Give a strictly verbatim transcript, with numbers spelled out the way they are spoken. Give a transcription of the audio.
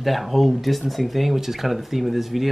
That whole distancing thing, which is kind of the theme of this video.